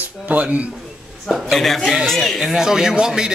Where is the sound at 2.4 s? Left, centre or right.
Centre.